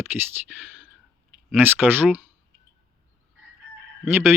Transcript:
Швидкість не скажу. Ніби.